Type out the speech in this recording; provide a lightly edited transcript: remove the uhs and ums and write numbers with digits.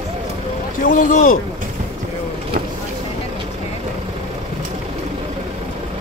최용 선수.